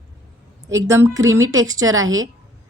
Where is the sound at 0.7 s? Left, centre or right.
Centre.